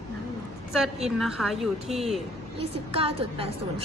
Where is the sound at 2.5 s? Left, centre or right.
Centre.